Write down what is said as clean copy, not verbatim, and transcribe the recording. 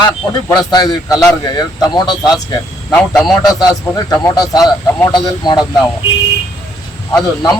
ಹಾಕೊಂಡು ಬಳಸ್ತಾ ಇದೀವಿ ಕಲರ್ಗೆ, ಟೊಮೊಟೊ ಸಾಸ್ಗೆ. ನಾವು ಟೊಮೊಟೊ ಸಾಸ್ ಬಂದರೆ ಟೊಮೊಟೊದಲ್ಲಿ ಮಾಡೋದು ನಾವು. ಅದು ನಮ್ಮ.